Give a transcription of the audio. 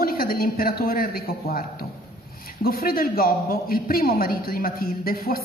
Dell'imperatore Enrico IV. Goffredo il Gobbo, il primo marito di Matilde, fu